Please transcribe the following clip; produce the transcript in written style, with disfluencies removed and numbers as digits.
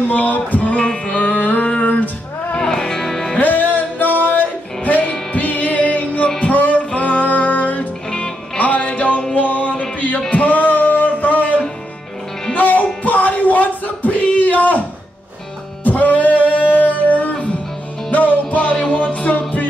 A pervert, and I hate being a pervert. I don't want to be a pervert. Nobody wants to be a perv. Nobody wants to be.